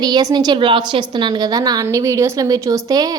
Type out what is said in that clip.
3 years నుంచి blogs చేస్తున్నాను కదా, నా అన్ని వీడియోస్లో మీరు చూస్తే.